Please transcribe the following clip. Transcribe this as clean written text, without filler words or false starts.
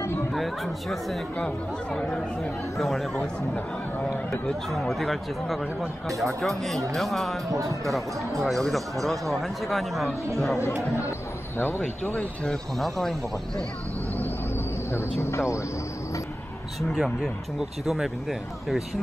대충 쉬었으니까 슬슬 이동을 해보겠습니다. 대충 어디 갈지 생각을 해보니까 야경이 유명한 곳이 있더라고요. 제가 여기서 걸어서 1시간이면 가더라고요. 내가 보기에 이쪽이 제일 번화가인 것 같아. 여기 칭다오에서. 신기한 게 중국 지도맵인데 여기.